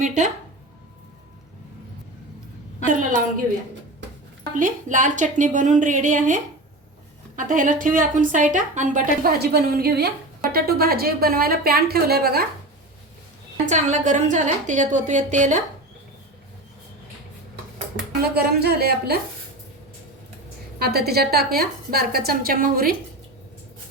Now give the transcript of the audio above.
मीठ लावून घेऊया. आपली लाल चटणी बनवून रेडी आहे. आता ह्याला ठेवूया आपण साईड आणि बटाट भाजी बनवून घेऊया. बटाटू भाजी बनवायला पॅन ठेवलाय बघा, चांगला गरम झालाय. त्याच्यात ओतूया तेल. चांगलं गरम झालंय आपलं. आता त्याच्यात टाकूया बारका चमचा मोहरी.